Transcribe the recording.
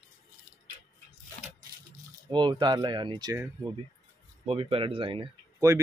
वो उतार ला यार नीचे है, वो भी प्यारा डिज़ाइन है। कोई भी।